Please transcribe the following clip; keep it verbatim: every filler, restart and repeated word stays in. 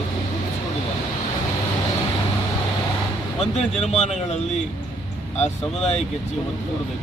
ಗುರುತಿಸ್ಕೊಂಡಿದ್ದಾರೆ. ಮುಂದಿನ ದಿನಮಾನಗಳಲ್ಲಿ ಆ ಸಮುದಾಯಕ್ಕೆ ಹೆಚ್ಚಿಗೆ ಒತ್ತು ಕೊಡಬೇಕು.